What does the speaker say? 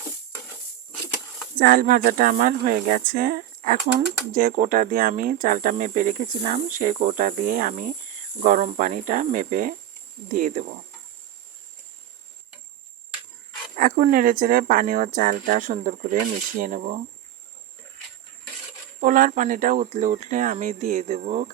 চাল ভাজাটা আমার হয়ে গেছে। এখন যে কোটা দিয়ে আমি চালটা মেপে রেখেছিলাম সেই কোটা দিয়ে আমি গরম পানিটা মেপে দিয়ে দেব। এখন নেড়েচেড়ে পানি ও চালটা সুন্দর করে মিশিয়ে নেব। পোলার পানিটা উতলে উঠলে আমি দিয়ে দেব।